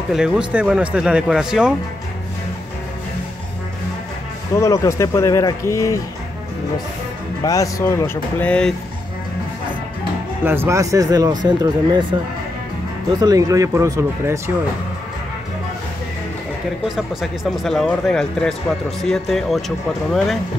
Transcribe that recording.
Que le guste. Bueno, esta es la decoración. Todo lo que usted puede ver aquí, los vasos, los plates, las bases de los centros de mesa, todo esto le incluye por un solo precio. Cualquier cosa, pues aquí estamos a la orden al 347-849.